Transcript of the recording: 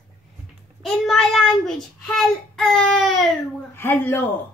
In my language, hello. Hello.